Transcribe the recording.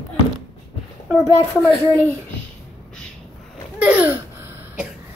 We're back from our journey.